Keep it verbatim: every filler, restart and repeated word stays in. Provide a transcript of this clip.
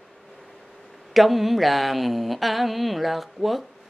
Trong làng An Lạc Quốc.